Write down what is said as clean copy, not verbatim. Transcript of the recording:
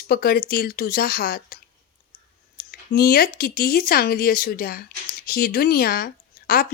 पकडतील तुझा हात. नियत कितीही चांगली असू द्या, ही दुनिया.